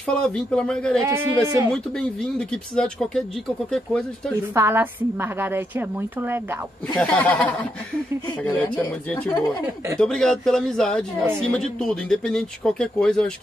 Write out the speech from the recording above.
Falar, vim pela Margarete, assim, vai ser muito bem-vindo, que precisar de qualquer dica ou qualquer coisa, a gente tá junto. E fala assim, Margarete é muito legal. Margarete é muito gente boa. Muito obrigado pela amizade, acima de tudo, independente de qualquer coisa, eu acho.